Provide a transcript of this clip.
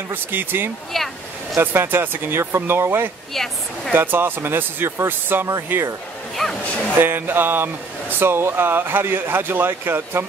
Ski team? Yeah. That's fantastic. And you're from Norway? Yes, correct. That's awesome. And this is your first summer here. Yeah. And how'd you like?